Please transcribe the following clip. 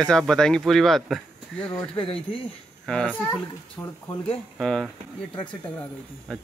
ऐसे आप बताएंगे पूरी बात। ये रोड पे गई थी, हाँ। रस्सी खोल के, हाँ। ये ट्रक से टकरा गई थी।